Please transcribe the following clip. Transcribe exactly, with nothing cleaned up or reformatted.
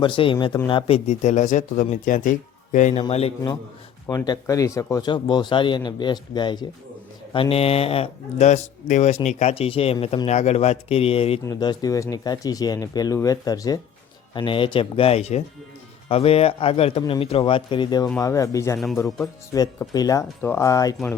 છે એ મેં તમને આપી જ દીધેલા છે, તો તમે ત્યાંથી ગાયના માલિકનો કોન્ટેક કરી શકો છો. બહુ સારી અને બેસ્ટ ગાય છે અને દસ દિવસની કાચી છે. એ મેં તમને આગળ વાત કરી એ રીતનું દસ દિવસની કાચી છે અને પહેલું વેતર છે અને એચએફ ગાય છે. હવે આગળ તમને મિત્રો વાત કરી દેવામાં આવે આ બીજા નંબર ઉપર શ્વેત કપિલા, તો આ પણ.